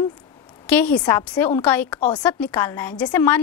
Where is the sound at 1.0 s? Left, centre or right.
Centre.